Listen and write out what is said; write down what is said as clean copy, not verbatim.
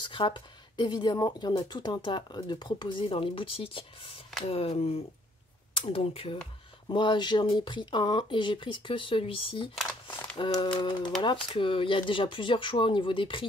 Scrap. Évidemment, il y en a tout un tas de proposés dans les boutiques. Donc, moi, j'en ai pris un et j'ai pris que celui-ci. Voilà, parce qu'il y a déjà plusieurs choix au niveau des prix.